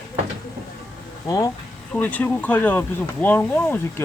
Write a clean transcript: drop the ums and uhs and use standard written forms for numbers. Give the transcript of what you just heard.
어? 소래 최고 칼잡 앞에서 뭐 하는 거야, 이 새끼야.